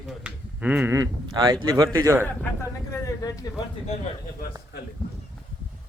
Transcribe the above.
હમ હમ હા, એટલી ભરતી જો. ખાતર નીકળે જાય એટલે એટલી ભરતી કરવાની છે બસ ખાલી.